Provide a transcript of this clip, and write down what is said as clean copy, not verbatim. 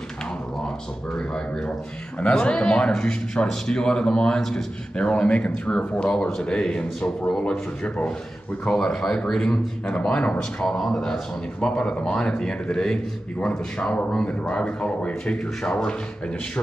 Pound of rock, so very high grade ore. And that's what the miners used to try to steal out of the mines, because they were only making $3 or $4 a day, and so for a little extra jippo, we call that high grading, and the mine owners caught on to that. So when you come up out of the mine at the end of the day, you go into the shower room, the dry we call it, where you take your shower and you strip.